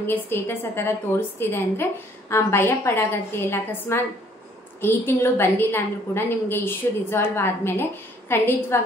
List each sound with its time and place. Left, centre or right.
0.0 s a woman's voice: left